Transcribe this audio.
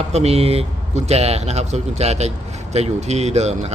ก็มีกุญแจนะครับสวิตช์กุญแจจะอยู่ที่เดิมนะครับ